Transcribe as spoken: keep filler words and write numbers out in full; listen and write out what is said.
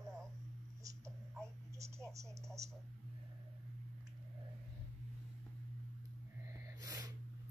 Know. Just, I you just can't say a cuss word.